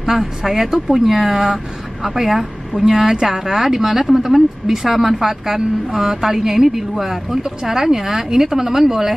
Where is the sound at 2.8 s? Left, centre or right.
Right.